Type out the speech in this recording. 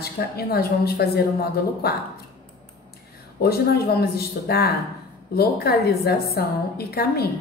E nós vamos fazer o módulo 4. Hoje nós vamos estudar localização e caminho.